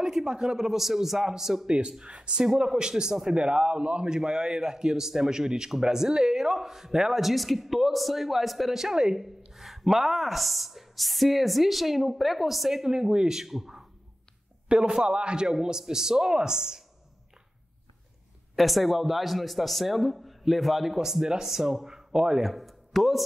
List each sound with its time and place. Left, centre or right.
0.0 s speech: centre
2.0 s a man's voice: right
3.3 s a man's voice: right
4.1 s a woman's voice: centre
14.7 s a man's voice: centre
18.6 s a woman's voice: centre
22.5 s a sound: centre